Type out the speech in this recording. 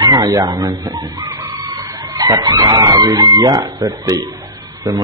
ห้าอย่างนั้น ศรัทธาวิริยะสติ สม